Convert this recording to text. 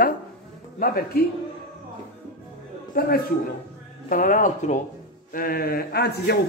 Ma per chi? Per nessuno. Tra l'altro, anzi siamo